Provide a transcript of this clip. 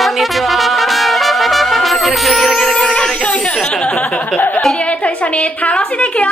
こんにちは。キラキラキラキラキラキラキラ。ミリオと一緒に楽しんでいくよ。